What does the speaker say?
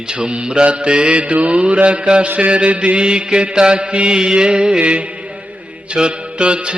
ঝুমরাতে দূর আকাশের দিকে তাকিয়ে ছোট্ট।